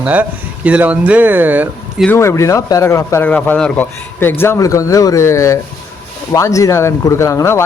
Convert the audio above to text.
இதில் வந்து இதுவும் எப்படின்னா பேராகிராஃபாக தான் இருக்கும். இப்போ எக்ஸாம்பிளுக்கு வந்து ஒரு வாஞ்சிநாதன் கொடுக்குறாங்கன்னா.